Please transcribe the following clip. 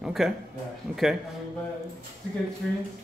Okay. Yeah. Okay. I mean, but it's a good experience.